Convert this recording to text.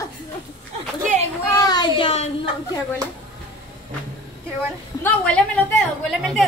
¿Qué huele? Ay, ya no. ¿Qué huele? ¿Qué huele? No, huéleme los dedos, huéleme el dedo.